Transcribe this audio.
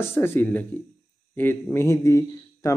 ඇසිල්ලකි. එහෙත් මෙහිදී.